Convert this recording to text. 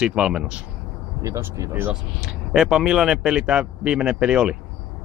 Siitä valmennus. Kiitos, kiitos. Kiitos. Epa, millainen peli tämä viimeinen peli oli?